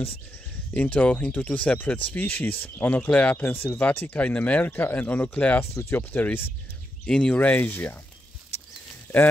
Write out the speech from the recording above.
Into two separate species, Onoclea pensylvanica in America and Onoclea struthiopteris in Eurasia.